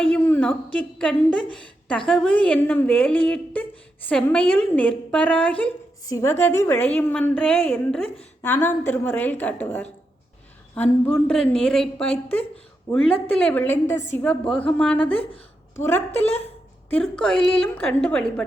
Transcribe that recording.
நோக்கிக் கண்டு தகவு என்னும் வேலியிட்டு செம்மையுள் நிற்பராகில் சிவகதி விளையுமன்றே என்று நானாம் திருமுறையில் காட்டுவார். அன்புன்ற நீரை பாய்த்து உள்ளத்தில் விளைந்த சிவபோகமானது புறத்தில் திருக்கோயிலிலும் கண்டு வழிபட்டு.